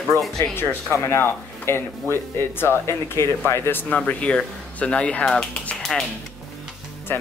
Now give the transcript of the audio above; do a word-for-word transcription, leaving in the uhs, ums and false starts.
Real pictures coming out, and it's uh, indicated by this number here. So now you have ten.